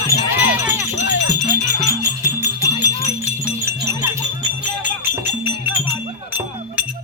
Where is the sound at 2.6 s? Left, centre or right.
Centre.